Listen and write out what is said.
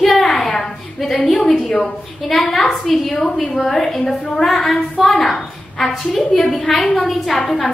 Here I am with a new video. In our last video, we were in the flora and fauna. Actually, we are behind on the chapter.